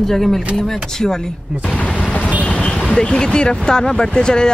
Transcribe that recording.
जगह मिल गई हमें अच्छी वाली। देखिए कितनी रफ्तार में बढ़ते चले जा।